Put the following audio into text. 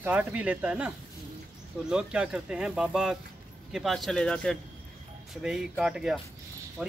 काट भी लेता है ना, तो लोग क्या करते हैं, बाबा के पास चले जाते हैं कि भाई काट गया। और।